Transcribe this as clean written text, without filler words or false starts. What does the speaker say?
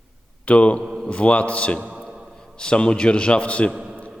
To władcy, samodzierżawcy.